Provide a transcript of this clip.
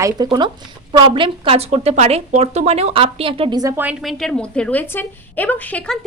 লাইফে কোনো প্রবলেম কাজ করতে পারে। বর্তমানেও আপনি একটা ডিসঅ্যাপয়েন্টমেন্টের মধ্যে রয়েছেন এবং সেখান।